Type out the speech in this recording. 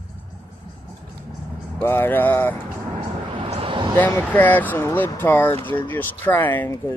But Democrats and libtards are just crying because